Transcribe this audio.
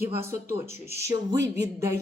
Вас оточують, що ви віддаєте.